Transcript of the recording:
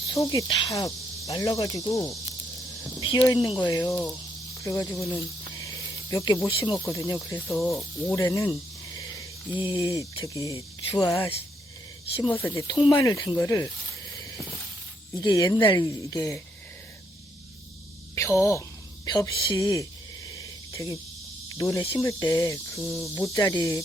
속이 다 말라가지고 비어 있는 거예요. 그래가지고는 몇 개 못 심었거든요. 그래서 올해는 이 저기 주아 심어서 이제 통마늘 된 거를, 이게 옛날 이게 벽시 저기 논에 심을 때 그 모짜리.